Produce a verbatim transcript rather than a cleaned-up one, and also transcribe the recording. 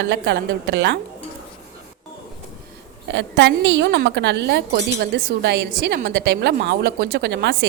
நல்லா கலந்து விட்டுறலாம். தண்ணியும் நமக்கு நல்லா கொதி வந்து சூடாயிருச்சு. நம்ம அந்த டைமில் மாவில் கொஞ்சம் கொஞ்சமாக சே.